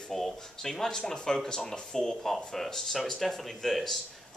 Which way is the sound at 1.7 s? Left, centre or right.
Left.